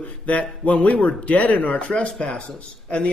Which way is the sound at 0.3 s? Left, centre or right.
Left.